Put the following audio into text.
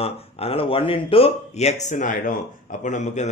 அதனால 1 இன்டூ எக்ஸ்ன்னு ஆயிடும். அப்போ நமக்கு.